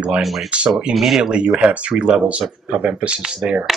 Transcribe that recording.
Line weights. So immediately you have three levels of emphasis there.